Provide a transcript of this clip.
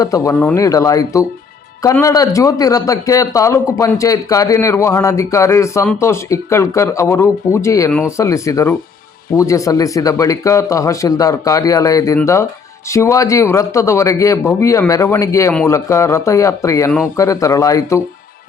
ಸ್ವಾಗತವನ್ನು ನೀಡಲಾಯಿತು. ಕನ್ನಡ ಜ್ಯೋತಿ ರಥಕ್ಕೆ ತಾಲೂಕು ಪಂಚಾಯತ್ ಕಾರ್ಯನಿರ್ವಹಣಾಧಿಕಾರಿ ಸಂತೋಷ್ ಇಕ್ಕಳ್ಕರ್ ಅವರು ಪೂಜೆಯನ್ನು ಸಲ್ಲಿಸಿದರು. ಪೂಜೆ ಸಲ್ಲಿಸಿದ ಬಳಿಕ ತಹಶೀಲ್ದಾರ್ ಕಾರ್ಯಾಲಯದಿಂದ ಶಿವಾಜಿ ವೃತ್ತದವರೆಗೆ ಭವ್ಯ ಮೆರವಣಿಗೆಯ ಮೂಲಕ ರಥಯಾತ್ರೆಯನ್ನು ಕರೆತರಲಾಯಿತು.